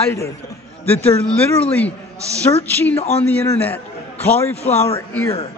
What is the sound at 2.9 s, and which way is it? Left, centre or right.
Speech, left.